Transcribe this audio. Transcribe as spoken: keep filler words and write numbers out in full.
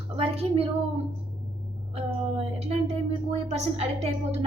వారికి మీరు ఎట్లా అంటే మీకు ఈ పర్సన్ అడిక్ట్ అయిపోతున్నారు.